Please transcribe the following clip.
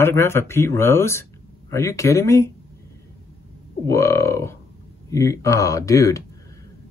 Autograph of Pete Rose? Are you kidding me? Whoa. Oh, dude.